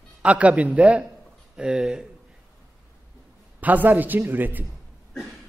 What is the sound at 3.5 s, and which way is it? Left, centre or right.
A man's voice, right.